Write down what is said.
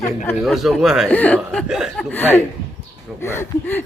เก่งคือเขาส่งมาให้เนาะลูกไผ่ส่งมา